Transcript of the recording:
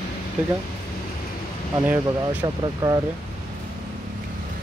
ठीक आहे. आणि हे बघा, अशा प्रकारे.